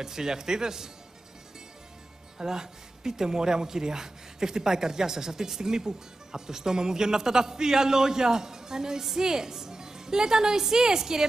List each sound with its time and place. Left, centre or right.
0.0 s speech: centre
2.3 s speech: right